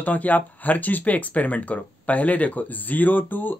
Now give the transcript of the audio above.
हूँ कि आप हर चीज पे एक्सपेरिमेंट करो। पहले देखो 0 टू